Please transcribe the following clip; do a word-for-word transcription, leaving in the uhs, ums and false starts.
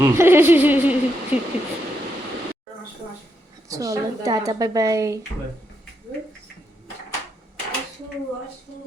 চলো, tata, bye bye.